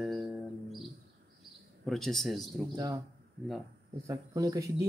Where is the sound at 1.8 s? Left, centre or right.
Centre.